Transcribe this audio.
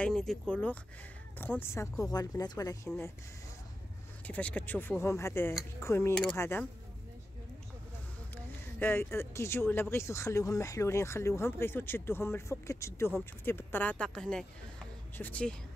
كاينين des couleurs 35 اورو البنات، ولكن كيفاش كتشوفوهم هذا الكومينو هذا كيجيو الا بغيتو تخليوهم محلولين خليوهم، بغيتو تشدوهم من الفوق كتشدوهم. شفتي بالطراطق هنا، شفتي.